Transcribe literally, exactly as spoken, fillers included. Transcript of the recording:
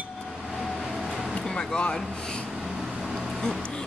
Oh my god.